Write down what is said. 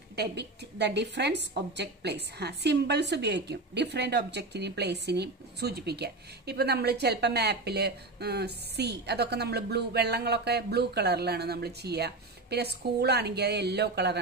Depict the difference object place. Symbols ഉപയോഗിക്കും different ഒബ്ജക്റ്റിനെയും പ്ലേസിനെയും സൂചിപ്പിക്കുക. ഇപ്പൊ നമ്മൾ ചിലപ്പോൾ മാപ്പിൽ സീ അതൊക്കെ നമ്മൾ ബ്ലൂ, വെള്ളങ്ങളൊക്കെ ബ്ലൂ കളറിലാണ് നമ്മൾ ചെയ്യുക. പിന്നെ സ്കൂളാണെങ്കിൽ അത് യെല്ലോ കളറാണ്.